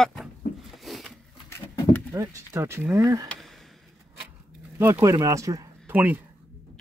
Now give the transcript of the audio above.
All right, she's touching there. Not quite a master. 20.